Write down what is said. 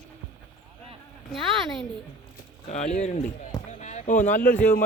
ഞാനുണ്ട്. കളി വരുന്നുണ്ട്. ഓ, നല്ലൊരു സേവ്.